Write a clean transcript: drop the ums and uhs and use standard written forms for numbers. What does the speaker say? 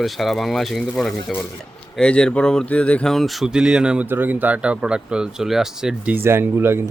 সারা বাংলাদেশে কিন্তু প্রোডাক্ট নিতে পারবেন। এই যে এর পরবর্তীতে দেখুন সুতি লিলেনের ভিতরে কিন্তু আরেকটা প্রোডাক্ট চলে আসছে। ডিজাইনগুলো কিন্তু।